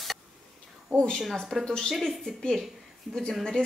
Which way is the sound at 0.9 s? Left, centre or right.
Left.